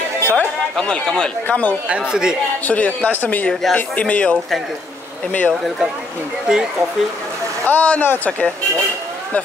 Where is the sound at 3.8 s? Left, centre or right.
Centre.